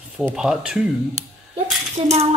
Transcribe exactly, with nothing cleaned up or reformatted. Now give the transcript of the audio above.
For part two. Yep, so now.